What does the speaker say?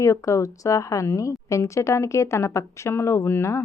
యొక్క ఉత్సాహాన్ని పెంచటానికే తన పక్షములో ఉన్న.